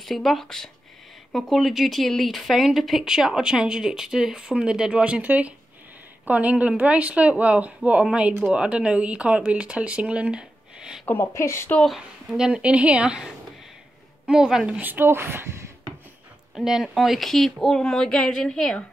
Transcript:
2 box. My Call of Duty Elite founder picture, I changed it from the Dead Rising 3. Got an England bracelet, well, what I made, but I don't know, you can't really tell it's England. Got my pistol, and then in here, more random stuff. And then I keep all of my games in here.